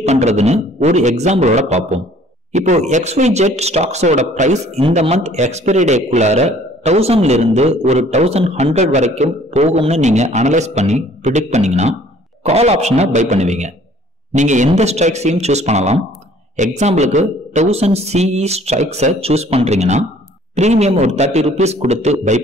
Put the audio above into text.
பண்றதுன்னு ஒரு எக்ஸாம்பிளோட பார்ப்போம். இப்போ XYZ ஸ்டாக்ஸோட பிரைஸ் இந்த மந்த் எக்ஸ்பைரி டேக்குள்ளார 1000ல இருந்து ஒரு 1100 வரைக்கும் போகும்னு நீங்க அனலைஸ் பண்ணி ப்ரிடிக்ட் பண்ணீங்கன்னா கால் ஆப்ஷனை பை பண்ணுவீங்க. நீங்க எந்த ஸ்ட்ரைக்ஸையும் சூஸ் பண்ணலாம். எக்ஸாம்பிளுக்கு 1000 CE ஸ்ட்ரைக்ஸை சூஸ் பண்றீங்கன்னா பிரீமியம் ஒரு 30 ருபீஸ் கொடுத்து பை.